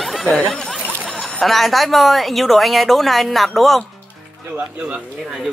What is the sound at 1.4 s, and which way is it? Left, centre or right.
Speech, centre.